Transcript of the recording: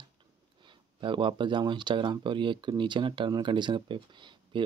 वापस जाऊँगा इंस्टाग्राम पे और ये नीचे ना term and condition पे।